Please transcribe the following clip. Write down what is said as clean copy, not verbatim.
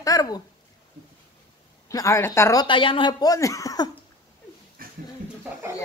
Estar, A ver, esta rota ya no se pone.